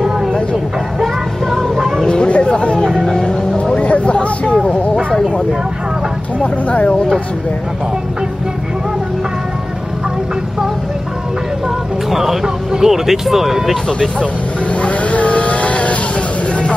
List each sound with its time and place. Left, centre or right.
1.8 s a sound: centre
2.2 s chatter: left
3.7 s a sound: left
6.4 s speech: left
12.1 s speech: centre
14.9 s vehicle: left